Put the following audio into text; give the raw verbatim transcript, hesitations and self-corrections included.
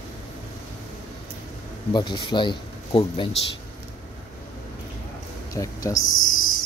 Butterfly court bench, cactus.